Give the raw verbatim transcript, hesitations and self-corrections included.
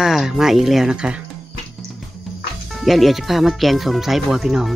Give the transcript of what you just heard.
มาอีกแล้วนะคะ ยายละเอียดจะพามาแกงส้มสายบัวพี่น้อง